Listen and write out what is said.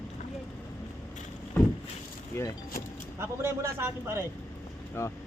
Yeah. Tapo mo na muna sa akin, pare. Oh.